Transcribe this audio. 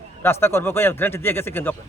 রাস্তা করবো কই গ্যারান্টি দিয়ে গেছে, কিন্তু।